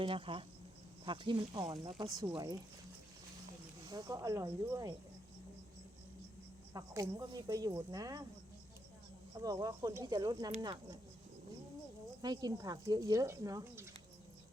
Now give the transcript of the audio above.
นะคะ ผักที่มันอ่อนแล้วก็สวย แล้วก็อร่อยด้วย ผักขมก็มีประโยชน์นะ เขาบอกว่าคนที่จะลดน้ำหนักน่ะ ให้กินผักเยอะๆเนาะ